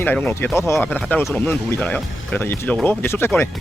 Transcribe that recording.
이런 걸 어떻게 떠서 앞에다 갖다 놓을 수는 없는 부분이잖아요. 그래서 입지적으로 이제 숲세권에.